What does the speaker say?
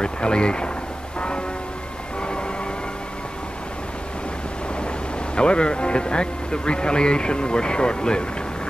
Retaliation. However, his acts of retaliation were short-lived.